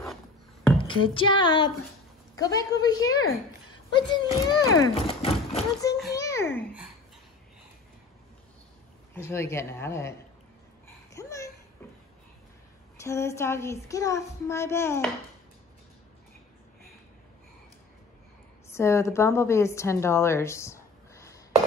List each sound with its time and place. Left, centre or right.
0.7 s speech: centre
3.1 s a sound: left
3.9 s a child's voice: centre
9.1 s speech: centre
11.1 s babbling: centre
13.0 s speech: centre
18.7 s a woman's voice: centre